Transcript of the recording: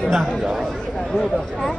Da.